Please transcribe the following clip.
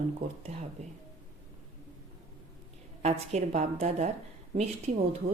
করতে হবে। আজকের বাপদাদার মিষ্টি মধুর।